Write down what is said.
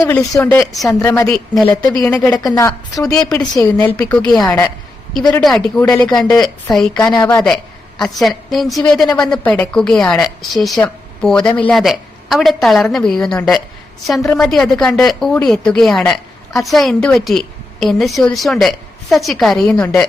വിളിച്ചുകൊണ്ട് ചന്ദ്രമതി നിലത്ത് വീണ് കിടക്കുന്ന ശ്രുതിയെ പിടിച്ചെഴുന്നേൽപ്പിക്കുകയാണ്. ഇവരുടെ അടികൂടല് കണ്ട് സഹിക്കാനാവാതെ അച്ഛൻ നെഞ്ചുവേദന വന്ന് പെടക്കുകയാണ്. ശേഷം ബോധമില്ലാതെ അവിടെ തളർന്നു വീഴുന്നുണ്ട്. ചന്ദ്രമതി അത് കണ്ട് ഓടിയെത്തുകയാണ്. അച്ഛ എന്തുപറ്റി എന്ന് ചോദിച്ചുകൊണ്ട് സച്ചി കരയുന്നുണ്ട്.